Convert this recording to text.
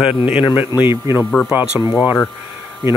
Ahead and intermittently, you know, burp out some water.